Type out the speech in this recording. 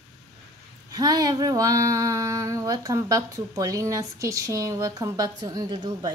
Hi everyone, welcome back to Paulina's Kitchen. Welcome back to Nududu by